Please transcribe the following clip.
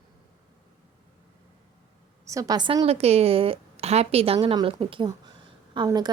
So பசங்களுக்கு happy தாங்க நம்மளுக்கு முக்கியம். அவனுக்கு.